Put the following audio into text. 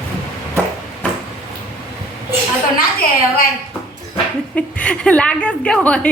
આ તો નાચે ભાઈ. લાગે જ કેવો.